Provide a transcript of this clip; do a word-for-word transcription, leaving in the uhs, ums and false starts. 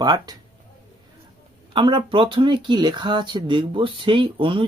পাঠ। আমরা প্রথমে কি লেখা আছে দেখব, সেই অনুযায়ী।